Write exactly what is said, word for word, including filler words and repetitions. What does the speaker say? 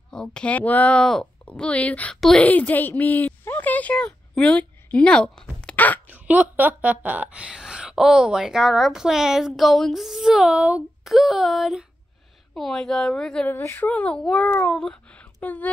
Okay. Well, please, please date me. Okay, sure. Really? No. Ah! Oh my god, our plan is going so good. Oh my god, we're gonna destroy the world with this.